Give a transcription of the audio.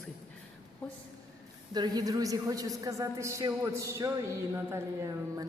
Ось. Дорогі друзі, хочу сказати ще от що, і Наталія мене.